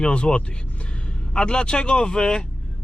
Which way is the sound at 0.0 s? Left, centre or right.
Left.